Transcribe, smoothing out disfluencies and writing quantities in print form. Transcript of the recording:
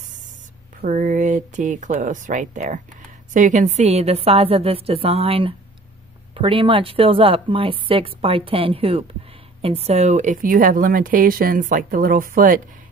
Pretty close right there. So you can see the size of this design pretty much fills up my 6 by 10 hoop. And so if you have limitations like the little foot,